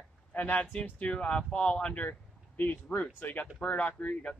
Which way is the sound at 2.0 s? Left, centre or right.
Left.